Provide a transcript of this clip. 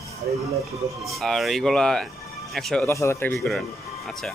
আর এগুলো 110,000। আর এইগুলা 110,000 টাকা বিক্রি করেন। আচ্ছা।